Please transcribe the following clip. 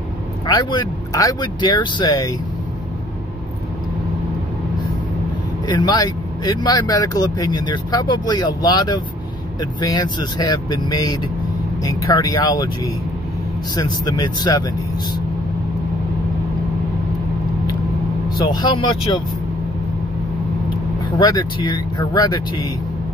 I would dare say, in my medical opinion, there's probably a lot of advances have been made in cardiology since the mid-70s. So how much of heredity